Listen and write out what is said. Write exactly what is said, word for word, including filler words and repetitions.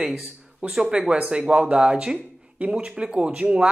O senhor pegou essa igualdade e multiplicou de um lado.